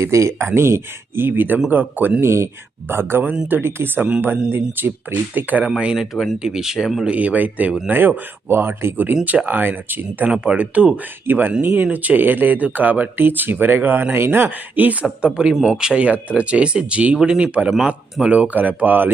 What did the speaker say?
అని ఈ విధముగా కొన్ని భగవంతుడికి సంబంధించి ప్రీతికరమైనటువంటి విషయములు ఏవైతే ఉన్నాయో వాటి గురించి ఆయన చింతన పడుతూ, ఇవన్నీ నేను చేయలేదు కాబట్టి చివరగానైనా ఈ సప్తపురి మోక్షయాత్ర చేసి జీవుడిని పరమాత్మలో కలపాలి.